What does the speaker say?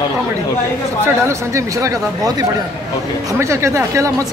Comedy. सबसे dialogue Sanjay Mishra का था, बहुत ही बढ़िया। हमेशा कहते हैं अकेला मत।